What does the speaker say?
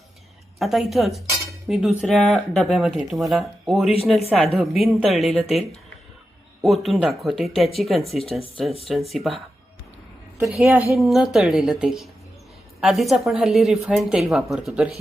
आता इथंच मी दुसऱ्या डब्यामध्ये तुम्हाला ओरिजिनल साधं बिन तळलेलं तेल ओतून दाखवते, त्याची कन्सिस्टन्सी पहा. तर हे आहे न तळलेलं तेल. आधीच आपण हल्ली रिफाईंड तेल वापरतो, तर.